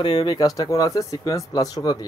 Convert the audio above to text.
এইভাবে কাজটা করা আছে সিকোয়েন্স প্লাস সুতা দিয়ে।